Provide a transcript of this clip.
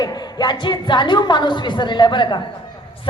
याची जाणीव माणूस विसरलेला आहे बरं का.